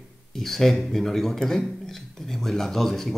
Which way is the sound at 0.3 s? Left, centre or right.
Centre.